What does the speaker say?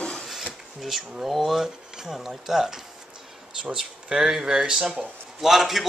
And just roll it in like that. So it's very, very simple. A lot of people